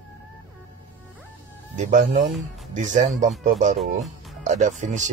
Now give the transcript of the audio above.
Di Bahnun, design bumper baru, ada finishing.